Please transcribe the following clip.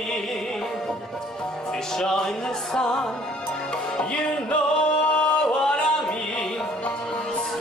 Fish are in the sun, you know what I mean.